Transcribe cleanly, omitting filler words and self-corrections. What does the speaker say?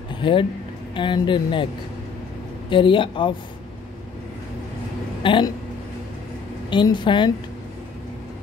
Head and neck area of an infant.